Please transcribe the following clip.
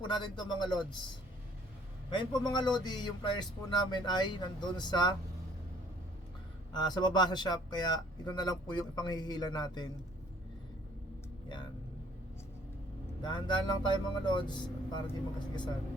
Po natin to, mga lods. Ngayon po, mga lodi, yung pliers po namin ay nandun sa baba sa shop, kaya ito na lang po yung ipanghihila natin. Yan. Dahan-dahan lang tayo, mga lods, para di magasgasan.